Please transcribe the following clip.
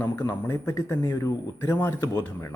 നമുക്ക് നമ്മളെപ്പറ്റി തന്നെ ഒരു ഉത്തരവാദിത്വ ബോധം വേണം.